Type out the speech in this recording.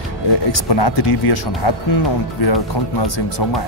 Exponate, die wir schon hatten, und wir konnten also im Sommer